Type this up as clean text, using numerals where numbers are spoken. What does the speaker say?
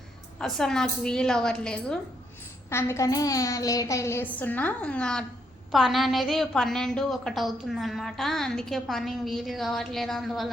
అసలు నాకు వీలు అవ్వట్లేదు. అందుకని లేట్ అయి లేస్తున్నా. ఇంకా పని అనేది 12, 1 అవుతుంది అనమాట. అందుకే పని వీలు కావట్లేదు. అందువల్ల.